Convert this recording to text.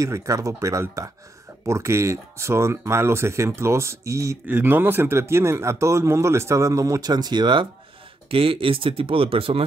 Y Ricardo Peralta, porque son malos ejemplos y no nos entretienen. A todo el mundo le está dando mucha ansiedad que este tipo de personas.